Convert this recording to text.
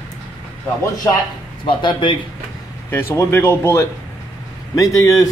Got one shot, it's about that big. Okay, so one big old bullet. Main thing is,